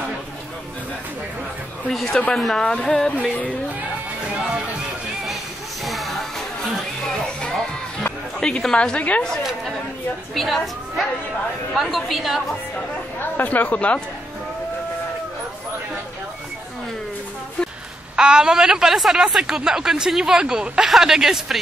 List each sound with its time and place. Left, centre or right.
1.9 s a woman's voice: centre
5.9 s music: centre
8.4 s a woman's voice: centre
9.4 s a woman's voice: centre
13.2 s speech: left
18.1 s a woman's voice: centre